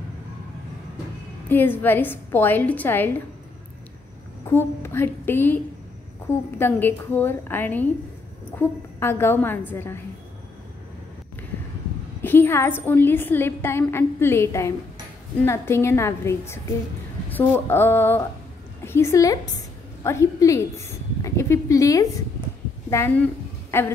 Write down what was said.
He is very spoiled child. खूप हट्टी, खूप दंगेखोर आणि खूप आगाऊ मांजर आहे. He has only sleep time and play time, nothing in average. Okay, so he sleeps or he plays, and if he plays, then everything.